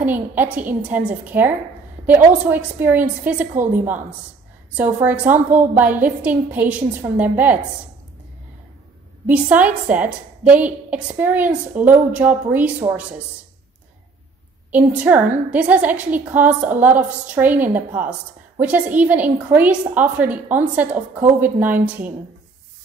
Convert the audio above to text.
At the intensive care, they also experience physical demands. So, for example, by lifting patients from their beds. Besides that, they experience low job resources. In turn, this has actually caused a lot of strain in the past, which has even increased after the onset of COVID-19.